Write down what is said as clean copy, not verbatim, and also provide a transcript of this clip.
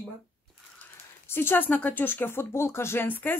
Сейчас на Катюшке футболка женская.